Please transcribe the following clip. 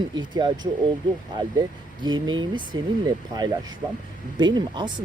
İhtiyacı olduğu halde yemeğimi seninle paylaşmam benim aslında.